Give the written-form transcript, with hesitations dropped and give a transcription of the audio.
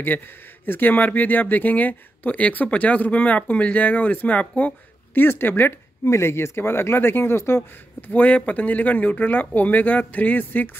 इसकी MRP यदि आप देखेंगे तो 150 रुपये में आपको मिल जाएगा और इसमें आपको 30 टेबलेट मिलेगी। इसके बाद अगला देखेंगे दोस्तों तो वो है पतंजलि का न्यूट्रेला ओमेगा 3 6।